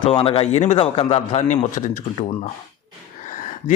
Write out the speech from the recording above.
అనగా 8వ కందార్థాన్ని ముచ్చటించుకుంటూ ఉన్నాం.